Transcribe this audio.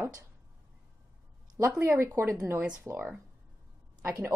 Luckily, I recorded the noise floor. I can